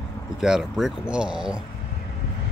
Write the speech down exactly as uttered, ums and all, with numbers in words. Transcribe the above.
You got a brick wall.